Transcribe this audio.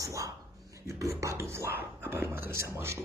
Ils ne peuvent pas te voir. À part Makarissa, moi je te